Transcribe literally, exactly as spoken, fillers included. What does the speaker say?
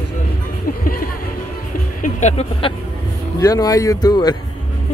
Ya no hay, ya no hay youtuber.